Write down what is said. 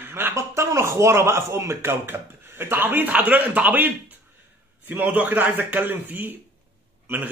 ما تبطلوا نخوره بقى في ام الكوكب. انت عبيط حضرتك، انت عبيط. في موضوع كده عايز اتكلم فيه من.